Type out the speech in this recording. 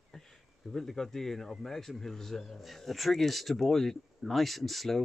Du ved det godt, det er en opmærksomheds. The trick is to boil it nice and slow.